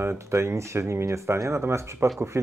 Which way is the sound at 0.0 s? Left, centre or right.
Right.